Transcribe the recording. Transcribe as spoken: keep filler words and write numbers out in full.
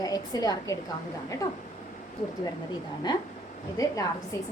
Excel ആർക്ക് എടുക്കാവുന്നതാണ് കേട്ടോ. കുർത്തി വരുന്നത് ഇതാണ്. ഇത് ലാർജ് സൈസ്.